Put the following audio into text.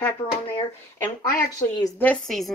Pepper on there. And I actually use this seasoning.